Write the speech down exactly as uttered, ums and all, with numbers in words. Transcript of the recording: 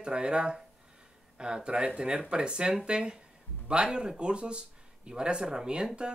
Traer a, a traer, tener presente varios recursos y varias herramientas.